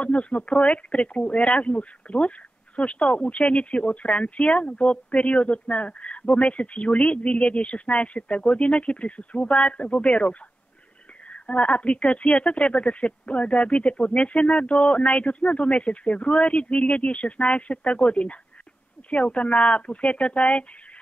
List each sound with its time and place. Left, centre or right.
0.0 s speech: left